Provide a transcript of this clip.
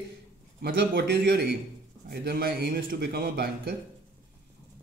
Matlab, what is your aim? Either my aim is to become a banker.